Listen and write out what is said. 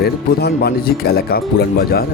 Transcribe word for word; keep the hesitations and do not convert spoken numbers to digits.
প্রধান বাণিজ্যিক এলাকা পুরানবাজার।